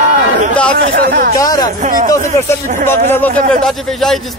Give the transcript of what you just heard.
Tava pensando no cara, então você percebe que o bagulho é louco, é verdade, vem já e diz.